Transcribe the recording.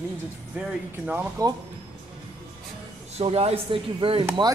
Means it's very economical. So guys, thank you very much.